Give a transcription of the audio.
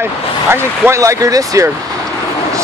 I actually quite like her this year.